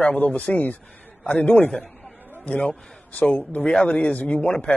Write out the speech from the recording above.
Traveled overseas, I didn't do anything, you know? So the reality is you want to pass.